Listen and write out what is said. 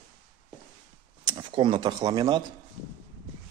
В комнатах ламинат.